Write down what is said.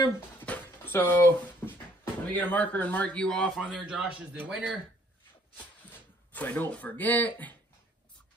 So let me get a marker and mark you off on there. Josh is the winner, so I don't forget.